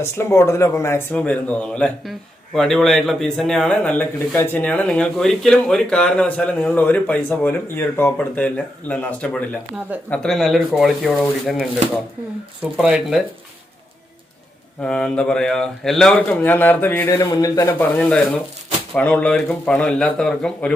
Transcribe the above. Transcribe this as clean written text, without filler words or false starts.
ചെസ്റ്റിലും ബോട്ടത്തിലും അപ്പൊ മാക്സിമം വരും തോന്നുന്നു അല്ലേ? അപ്പൊ അടിപൊളിയായിട്ടുള്ള പീസ് തന്നെയാണ്, നല്ല കിടുക്കാച്ചി തന്നെയാണ്. നിങ്ങൾക്ക് ഒരിക്കലും ഒരു കാരണവശാലും നിങ്ങളുടെ ഒരു പൈസ പോലും ഈ ഒരു ടോപ്പ് എടുത്തതില്ല നഷ്ടപ്പെടില്ല. അത്രയും നല്ലൊരു ക്വാളിറ്റിയോട് കൂടി തന്നെ ഉണ്ട് കേട്ടോ. സൂപ്പർ ആയിട്ടുണ്ട്. എന്താ പറയാ, എല്ലാവർക്കും ഞാൻ നേരത്തെ വീഡിയോയിൽ മുന്നിൽ തന്നെ പറഞ്ഞിട്ടുണ്ടായിരുന്നു, പണമുള്ളവർക്കും പണം ഇല്ലാത്തവർക്കും ഒരു.